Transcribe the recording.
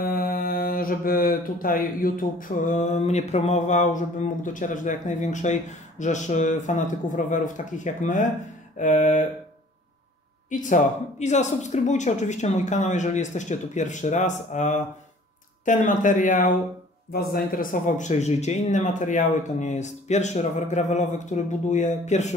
żeby tutaj YouTube mnie promował, żebym mógł docierać do jak największej rzeszy fanatyków rowerów takich jak my. I co? I zasubskrybujcie oczywiście mój kanał, jeżeli jesteście tu pierwszy raz, a ten materiał Was zainteresował, przejrzyjcie inne materiały. To nie jest pierwszy rower gravelowy, który buduję. Pierwszy